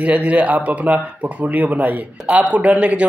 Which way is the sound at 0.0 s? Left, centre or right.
Right.